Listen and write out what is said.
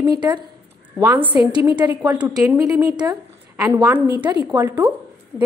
Meter, 1 centimeter equal to 10 millimeter and 1 meter equal to.